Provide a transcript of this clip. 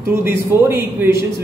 Through these four equations,